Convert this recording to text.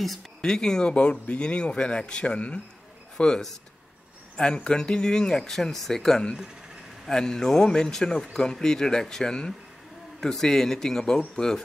Speaking about beginning of an action first and continuing action second, and no mention of completed action to say anything about perfect.